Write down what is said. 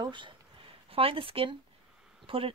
Find the skin, put it.